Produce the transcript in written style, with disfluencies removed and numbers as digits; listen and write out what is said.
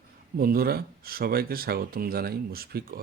বন্ধুরা, সবাইকে স্বাগতম জানাই মুশফিক।